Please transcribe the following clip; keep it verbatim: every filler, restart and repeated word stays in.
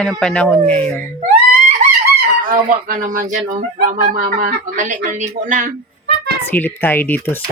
Anong panahon ngayon? Maawa ka naman dyan, oh. Mama, mama. O, dali, maligo na. Silip tayo dito sa